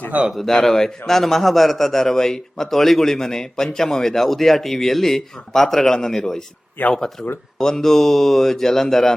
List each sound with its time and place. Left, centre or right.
0.1 s speech: right
0.5 s a man's voice: centre